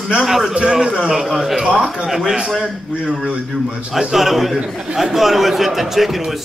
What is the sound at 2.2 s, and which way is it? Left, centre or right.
Speech, right.